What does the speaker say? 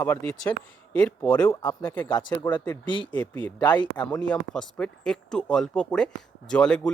খাবার দিচ্ছেন, এরপরেও আপনাকে গাছের গোড়াতে DAP, die ammonium phosphate একটু অল্প করে জলে গুলে।